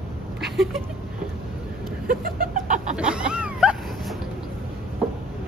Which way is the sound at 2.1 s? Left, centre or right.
Right.